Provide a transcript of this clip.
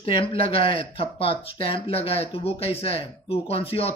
Stamp लगा है, थप्पा stamp लगा है, तो वो कैसा है, तो कौन सी?